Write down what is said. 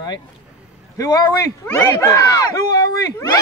Right? Who are we? Reapers! Who are we?